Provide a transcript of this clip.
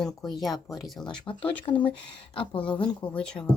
Я порізала шматочками, а половинку вичавила.